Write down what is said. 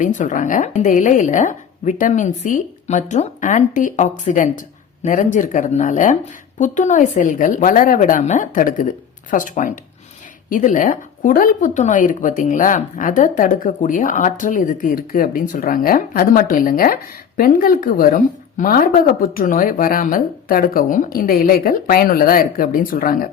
அப்படின்னு சொல்றாங்க. இந்த இலையில விட்டமின் சி மற்றும் ஆன்டி ஆக்சிடென்ட் நிறைஞ்சிருக்கிறதுனால புத்துநோய் செல்கள் வளர விடாம தடுக்குது. First point. இதுல குடல் புத்துநோய் இருக்கு பாத்தீங்களா, அதை தடுக்கக்கூடிய ஆற்றல் இதுக்கு இருக்கு அப்படின்னு சொல்றாங்க. அது மட்டும் இல்லைங்க, பெண்களுக்கு வரும் மார்பக புற்றுநோய் வராமல் தடுக்கவும் இந்த இலைகள் பயனுள்ளதா இருக்கு அப்படின்னு சொல்றாங்க.